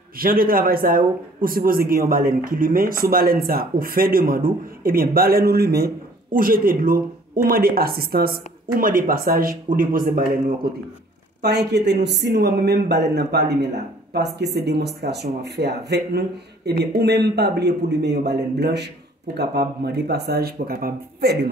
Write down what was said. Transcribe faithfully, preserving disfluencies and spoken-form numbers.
Jan de travay sa yo, ou sipoze gen yon balèn ki limen, sou balèn sa ou fè demand ou, ebyen balèn ou limen, ou jete dlo, ou mande asistans, ou mande pasaj, ou depoze balèn ou yon kote. Pa enkyete nou si nou wè mwen menm balèn nan pa limen la, paske se demonstrasyon map fè avèk nou, ebyen ou menm pa bliye pou limen yon balèn blanch pou kapab mande pasaj, pou kapab fè demand.